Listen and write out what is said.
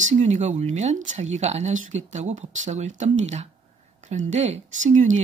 승윤이가 울면 자기가 안아주겠다고 법석을 떱니다. 그런데 승윤이의